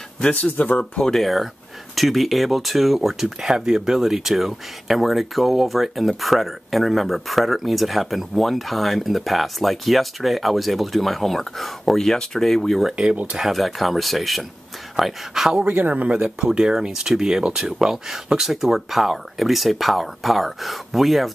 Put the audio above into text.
This is the verb poder, to be able to or to have the ability to, and we're going to go over it in the preterite. And remember, preterite means it happened one time in the past. Like yesterday, I was able to do my homework, or yesterday we were able to have that conversation. All right, how are we going to remember that poder means to be able to? Well, looks like the word power. Everybody say power, power. We have